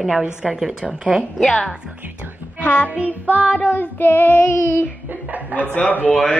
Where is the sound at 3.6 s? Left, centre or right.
Left.